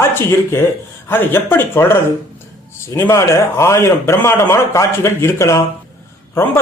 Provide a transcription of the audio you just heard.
காட்சி இருக்கு, அதை எப்படி சொல்றது? சினிமால 1000 பிரம்மாண்டமான காட்சிகள் இருக்கலாம். ரொம்ப.